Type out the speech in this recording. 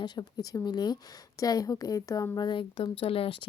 সব কিছু মিলিয়ে। যাই হোক, এই তো আমরা একদম চলে আসছি।